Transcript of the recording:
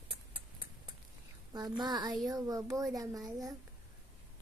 Mama, ayo bobo, udah malam.